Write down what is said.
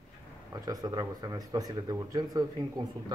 Această dragoste a mea, situațiile de urgență, fiind consultant.